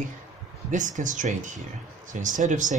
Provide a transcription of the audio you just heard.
this constraint here. So instead of saying